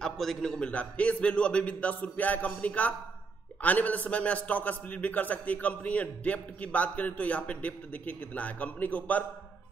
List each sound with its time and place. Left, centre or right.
0.0 s a man's voice: centre